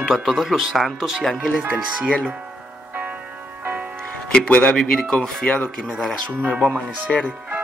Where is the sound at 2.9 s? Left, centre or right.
Right.